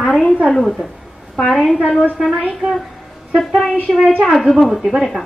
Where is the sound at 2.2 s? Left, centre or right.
Centre.